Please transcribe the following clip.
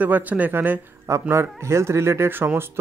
দেখতে পাচ্ছেন এখানে আপনার হেলথ রিলেটেড সমস্ত।